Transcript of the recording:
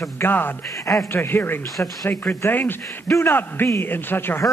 Of God after hearing such sacred things. Do not be in such a hurry.